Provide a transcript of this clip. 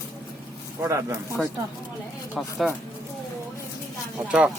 Koda bam? Pasta. Pasta. Acha.